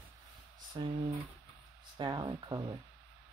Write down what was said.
Same style and color.